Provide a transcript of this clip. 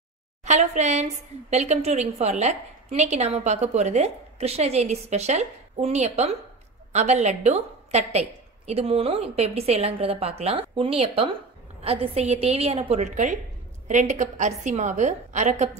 Hello friends, welcome to ring for luck. இன்னைக்கு நாம பார்க்க போகிறது கிருஷ்ண ஜெயந்தி ஸ்பெஷல் உண்ணியப்பம், அவல் லட்டு, தட்டை. இது மூணும் இப்போ எப்படி செய்யலாங்கிறத பார்க்கலாம். உண்ணியப்பம் அது செய்ய தேவையான பொருட்கள்: 2 கப் அரிசி மாவு, அரை கப்.